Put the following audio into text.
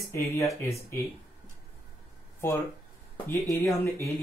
Area is A. For ये area हमने A.